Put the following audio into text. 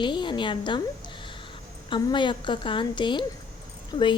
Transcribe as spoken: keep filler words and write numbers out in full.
అని అర్థం. అమ్మ యొక్క కాంతి వెయ్యి.